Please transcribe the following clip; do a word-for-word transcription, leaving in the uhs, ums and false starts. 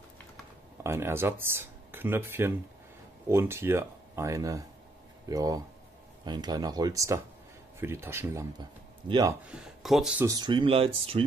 Ein Ersatzknöpfchen und hier eine, ja, ein kleiner Holster für die Taschenlampe. Ja, kurz zu Streamlight. Streamlight.